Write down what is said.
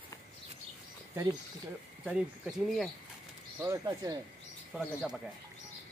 Cherry कच्ची नहीं है? थोड़ा कच्चा है। थोड़ा कच्चा पका है।